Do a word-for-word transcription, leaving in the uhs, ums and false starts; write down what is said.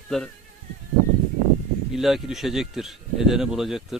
İllaki düşecektir, edeni bulacaktır.